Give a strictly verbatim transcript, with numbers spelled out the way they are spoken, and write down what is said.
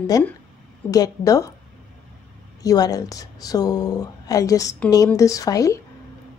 Then get the U R Ls. So I'll just name this file.